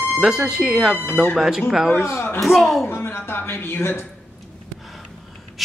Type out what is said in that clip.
Doesn't she have no magic powers? Bro! I thought maybe you had.